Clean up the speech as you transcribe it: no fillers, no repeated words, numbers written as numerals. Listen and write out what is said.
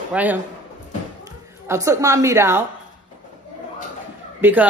Right here. I took my meat out because